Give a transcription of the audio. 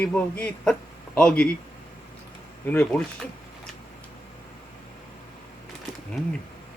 버기 핫 버기. 이 노래 모르시죠?